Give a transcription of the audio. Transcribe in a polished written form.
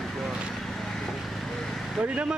Karina.